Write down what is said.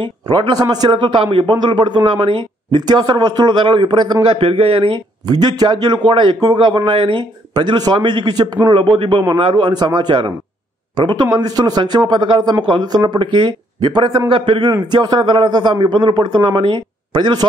రోడ్ల సమస్యలతో తాము ఇబ్బందులు పడుతున్నామని, నిత్యావసర వస్తువుల ధరలు విపరీతంగా పెరిగాయని, విద్యుత్ ఛార్జీలు కూడా ఎక్కువగా ఉన్నాయని ప్రజలు స్వామీజీకి చెప్పుకుని లబోదిబోమన్నారు అని సమాచారం. ప్రభుత్వం అందిస్తున్న సంక్షేమ పథకాలు తమకు అందుతున్నప్పటికీ విపరీతంగా పెరిగిన నిత్యావసర ధరలతో తాము ఇబ్బందులు పడుతున్నామని ప్రజలు.